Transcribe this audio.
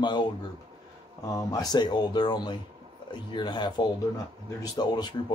My old group. I say old, they're only a year and a half old. They're not, they're just the oldest group.